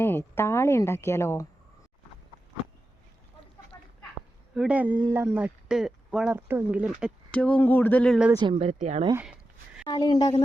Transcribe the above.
താളി ഉണ്ടാക്കിയാലോ? ഇവിടെ എല്ലാം നട്ട് വളർത്തുമെങ്കിലും ഏറ്റവും കൂടുതലുള്ളത് ചെമ്പരത്തിയാണ്. താളി ഉണ്ടാക്കുന്ന.